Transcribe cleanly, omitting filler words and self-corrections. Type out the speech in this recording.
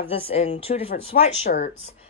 This in two different sweatshirts.